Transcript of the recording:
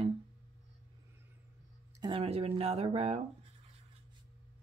And then I'm going to do another row.